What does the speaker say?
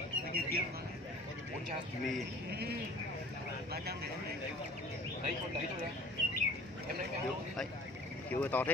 Bao nhiêu tiếng? 400. Mì. 300 thì em lấy. Đấy, con đấy thôi đấy. Em lấy. Khiếu đấy, khiếu to thế.